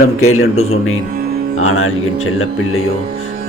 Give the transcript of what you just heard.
கேள் என்று சொன்னேன். ஆனால் என் செல்லப்பிள்ளையோ